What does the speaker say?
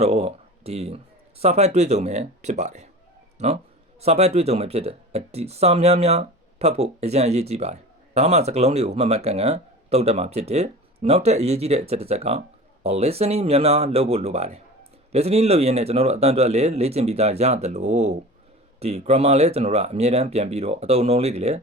တော့ဒီစာဖတ်တွေ့ကြုံပဲဖြစ်ပါတယ်နော်စာဖတ်တွေ့ကြုံပဲဖြစ်တယ်အဒီစာများများဖတ်ဖို့အရမ်းအရေးကြီးပါတယ်ဒါမှစကားလုံးတွေကိုမှန်မှန်ကန်ကန်သုံးတတ်မှာဖြစ်တယ်နောက်ထပ်အရေးကြီးတဲ့အချက်တစ်ချက်က listening များများလုပ်ဖို့လိုပါတယ်။ Listening လုပ်ရင်းနဲ့ကျွန်တော်တို့အသံထွက်လည်းလေ့ကျင့်ပြီးသားရတယ်လို့ဒီ grammar လည်းကျွန်တော်တို့ကအမြဲတမ်းပြန်ပြီးတော့အသုံးအနှုန်းလေးတွေလည်း။